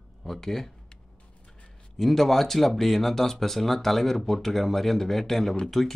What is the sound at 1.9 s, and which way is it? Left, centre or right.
Speech, centre.